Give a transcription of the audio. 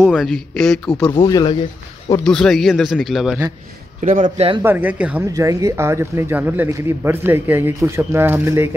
वो है जी, एक ऊपर वो चला गया और दूसरा ये अंदर से निकला बाहर है। चलो हमारा प्लान बन गया कि हम जाएंगे आज अपने जानवर लेने के लिए, बर्ड्स लेके आएंगे कुछ अपना हमने लेके।